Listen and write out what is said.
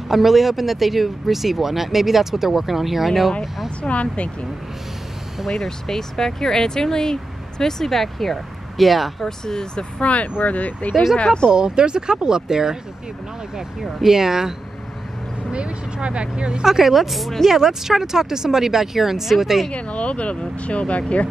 I'm really hoping that they do receive one. Maybe that's what they're working on here. I know. That's what I'm thinking. The way there's space back here, and it's mostly back here. Yeah. Versus the front where they do have There's a couple. There's a couple up there. There's a few, but not like back here. Yeah. Maybe we should try back here. These are the oldest. Okay, let's try to talk to somebody back here and see what they. I'm getting a little bit of a chill back here.